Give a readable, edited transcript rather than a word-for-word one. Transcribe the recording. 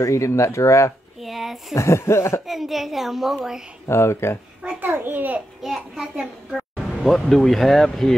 They're eating that giraffe? Yes. And there's some more. Oh, okay. But don't eat it yet because I'm What do we have here?